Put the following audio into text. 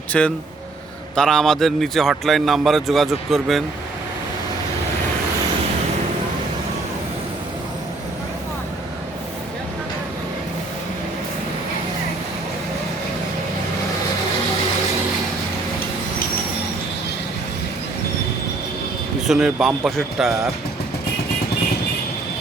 চাচ্ছেন তারা আমাদের নিচে হটলাইন নাম্বারে যোগাযোগ করবেন। পিছনের বাম পাশের টায়ার।